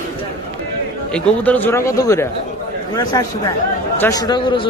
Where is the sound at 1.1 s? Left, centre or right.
Centre.